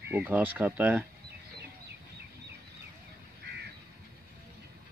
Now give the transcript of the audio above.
वो घास खाता है।